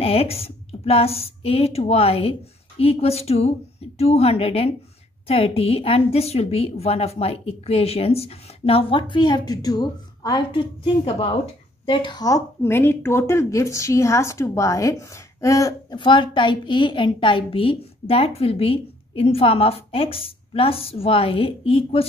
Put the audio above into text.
X plus 8y equals to 230, and this will be one of my equations. Now what we have to do, I have to think about that how many total gifts she has to buy for type A and type B. That will be in form of x plus y equals